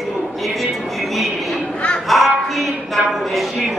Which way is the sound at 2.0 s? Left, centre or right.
Centre.